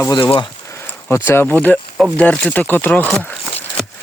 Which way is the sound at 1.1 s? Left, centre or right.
Left.